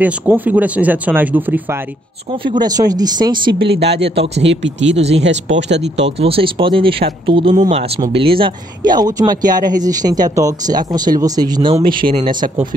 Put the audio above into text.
As configurações adicionais do Free Fire, as configurações de sensibilidade a toques repetidos e resposta de toques, vocês podem deixar tudo no máximo, beleza? E a última aqui, área resistente a toques, aconselho vocês não mexerem nessa configuração.